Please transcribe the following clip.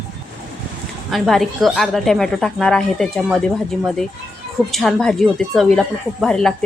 आणि बारीक अर्धा टमॅटो टाकणार आहे त्याच्यामध्ये भाजीमध्ये. खूप छान भाजी होते, चवीला पण खूप भारी लागते.